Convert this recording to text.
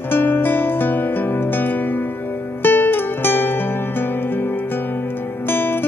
(no speech)